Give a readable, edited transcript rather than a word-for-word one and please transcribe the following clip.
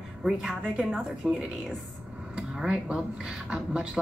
Wreak havoc in other communities. All right. Well, much